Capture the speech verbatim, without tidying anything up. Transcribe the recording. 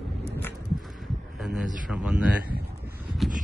And there's the front one there.